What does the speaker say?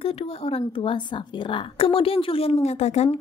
kedua orang tua Safira. Kemudian Julian mengatakan